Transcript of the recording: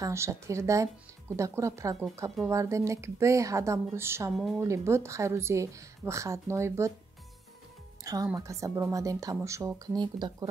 Шатирдай кӯдакура прогулка бировардем, не ки беҳад амрӯз шамоле буд, хай рӯзи выходной буд. Ҳама каса биромадем тамошо кунӣ кӯдакура.